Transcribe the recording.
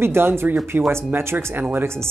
Be done through your POS metrics, analytics, and